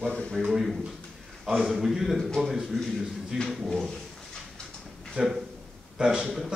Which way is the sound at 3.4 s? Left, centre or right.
Centre.